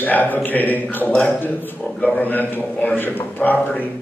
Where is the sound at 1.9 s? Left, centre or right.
Left.